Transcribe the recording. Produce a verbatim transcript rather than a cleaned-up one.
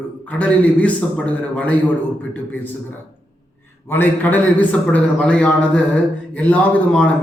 கடலிலே வீசப்படுகிற வலையோடு ஒப்பிட்டு பேசுகிறார். வலை, கடலில் வீசப்படுகிற வலையானது எல்லா விதமான.